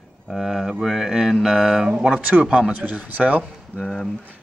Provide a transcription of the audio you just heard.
We're in one of two apartments which is for sale.